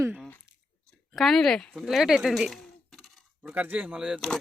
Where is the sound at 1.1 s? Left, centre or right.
Centre.